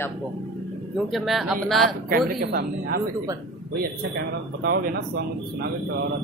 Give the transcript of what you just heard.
आपको, क्योंकि मैं अपना कैमरे के सामने आप यूट्यूब पर कोई अच्छा कैमरा बताओगे ना, सॉन्ग सुनाओगे तो और।